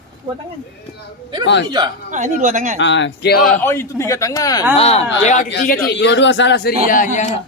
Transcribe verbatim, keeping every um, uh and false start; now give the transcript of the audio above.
Dua tangan. Eh, macam ni je. Ha, ini dua tangan. Ah, kira Oh, oh, itu tiga tangan. Ah, kira tiga tiga dua-dua salah seri ya. Ya.